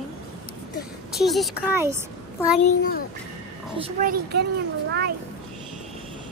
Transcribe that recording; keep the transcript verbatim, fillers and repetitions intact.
Jesus Christ, lighting up. He's already getting in the light.